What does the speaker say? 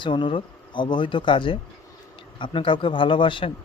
অনুরোধ, অবহিত কাজে আপনি কাউকে ভালোবাসেন।